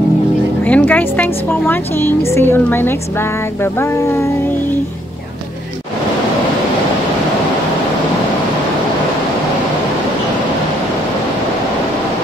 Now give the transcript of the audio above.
Ayan guys, thanks for watching. See you on my next vlog. Bye-bye!